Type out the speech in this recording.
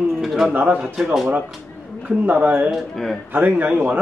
그렇죠. 나라 자체가 워낙 큰 나라에 예. 발행량이 워낙.